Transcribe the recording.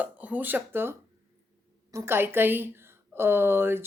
होऊ शकतं. काही काही.